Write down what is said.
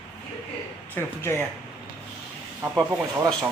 சரி, கொஞ்சம் ஏன் அப்பப்போ கொஞ்சம் சௌராஷ்டிரா.